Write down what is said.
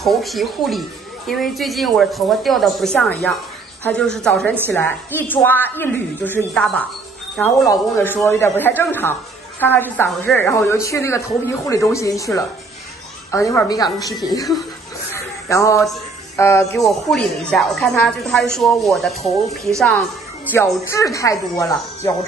头皮护理，因为最近我的头发掉的不像一样，它就是早晨起来一抓一捋就是一大把，然后我老公也说有点不太正常，看看是咋回事，然后我就去那个头皮护理中心去了，那会儿没敢录视频，然后给我护理了一下，我看他就说我的头皮上角质太多了，角质。